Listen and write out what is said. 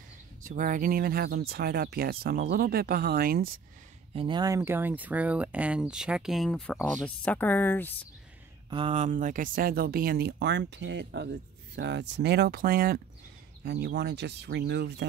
To where I didn't even have them tied up yet. So I'm a little bit behind. And now I'm going through and checking for all the suckers. Like I said, they'll be in the armpit of the tomato plant. And you want to just remove them.